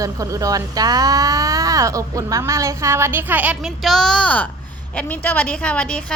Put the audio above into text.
คนอุดรจ้า อบอุ่นมากๆเลยค่ะสวัสดีค่ะแอดมินโจ แอดมินโจสวัสดีค่ะสวัสดีค่ะ